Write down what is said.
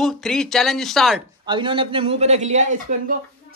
3 challenge start. अब इन्होंने अपने मुंह पे रख लिया है इसको, इनको।